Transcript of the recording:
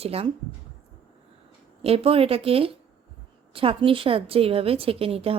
ছিলাম। এরপর এটাকে ছাঁকনির সাহায্যে এইভাবে ছেঁকে নিতে হবে।